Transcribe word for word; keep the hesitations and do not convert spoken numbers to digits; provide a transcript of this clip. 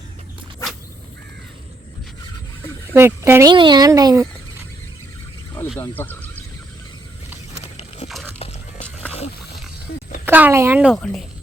വെട്ടണേ ഞാൻ ഉണ്ടായിരുന്നു. വലുതാണ് കേട്ടോ. കളയാണ്ട് നോക്കണ്ടേ.